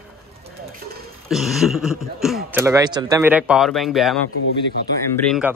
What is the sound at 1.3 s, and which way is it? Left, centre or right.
Speech, centre.